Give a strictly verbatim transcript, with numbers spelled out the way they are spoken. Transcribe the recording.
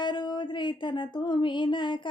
रुद्रिथन तुम्ही नका.